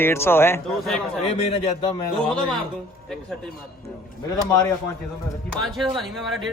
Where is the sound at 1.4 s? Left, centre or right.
Left.